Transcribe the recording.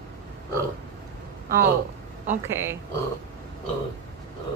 Oh, okay.